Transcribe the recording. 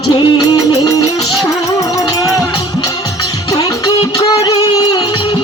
জেনে শুনে কি করি।